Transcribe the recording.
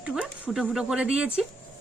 একটু করে ফুটো ফুটো করে দিয়েছি।